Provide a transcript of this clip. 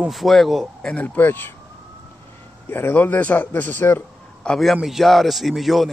Un fuego en el pecho. Y alrededor de ese ser había millares y millones.